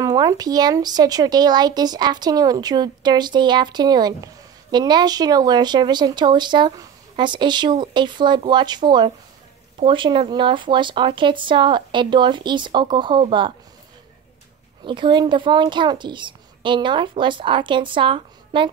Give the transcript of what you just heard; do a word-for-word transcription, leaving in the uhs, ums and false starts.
one P M Central Daylight this afternoon through Thursday afternoon. The National Weather Service in Tulsa has issued a flood watch for portion of northwest Arkansas and northeast Oklahoma, including the following counties: in northwest Arkansas,